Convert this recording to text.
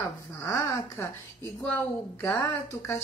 A vaca, igual o gato, o cachorro.